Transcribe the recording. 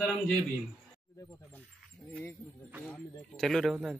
जय भीम। चलो रहो ना।